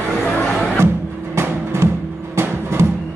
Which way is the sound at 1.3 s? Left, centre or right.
Right.